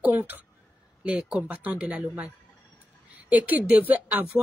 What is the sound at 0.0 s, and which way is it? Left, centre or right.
A woman's voice, right.